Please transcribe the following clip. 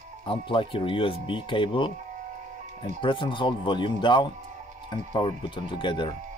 Unplug your USB cable and press and hold volume down and power button together.